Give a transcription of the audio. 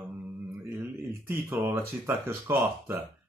Il titolo La città che scotta.